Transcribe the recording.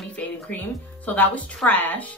Fading Cream. So that was trash.